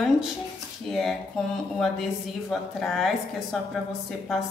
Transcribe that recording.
Que é com o adesivo atrás, que é só pra você passar.